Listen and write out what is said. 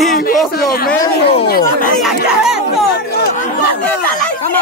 Romero.